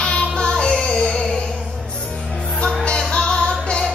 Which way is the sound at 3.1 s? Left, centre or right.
Left.